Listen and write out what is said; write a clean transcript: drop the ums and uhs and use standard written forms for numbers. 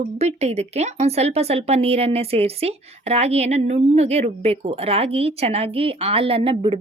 ರುಬ್ಬಿಟ್ಟು ಇದಕ್ಕೆ ಒಂದು ಸ್ವಲ್ಪ ಸ್ವಲ್ಪ ನೀರನ್ನೇ ಸೇರಿಸಿ ರಾಗಿಯನ್ನು ನುಣ್ಣಗೆ ರುಬ್ಬಬೇಕು. ರಾಗಿ ಚೆನ್ನಾಗಿ ಹಾಲನ್ನು.